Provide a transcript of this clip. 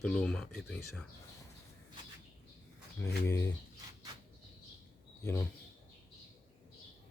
Ito luma, ito isa. May.